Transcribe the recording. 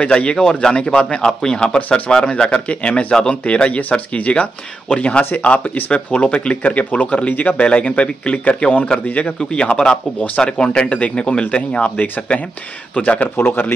पे जाइएगा और जाने के बाद में आपको यहाँ पर सर्च बार में जाकर के MS Jadon 13 ये सर्च कीजिएगा और यहाँ से आप इस पर फॉलो पे क्लिक करके फॉलो कर लीजिएगा, बेल आइकन पे भी क्लिक करके ऑन कर दीजिएगा, क्योंकि यहाँ पर आपको बहुत सारे कंटेंट देखने को मिलते हैं, यहाँ आप देख सकते हैं, तो जाकर फॉलो कर लीजिए।